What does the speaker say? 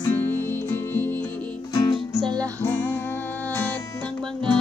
Sa lahat ng mga